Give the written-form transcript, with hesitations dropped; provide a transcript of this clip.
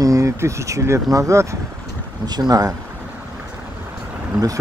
Тысячи лет назад, начиная до